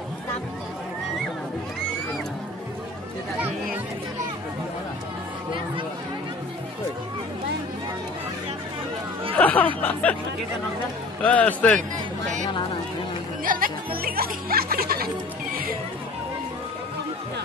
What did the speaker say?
यस्तै।